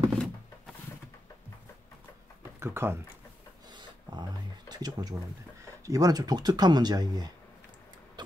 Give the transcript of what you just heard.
극한. 아, 특이적으로 좋았는데 이번엔 좀 독특한 문제야 이게.